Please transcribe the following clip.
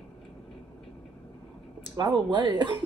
I was late.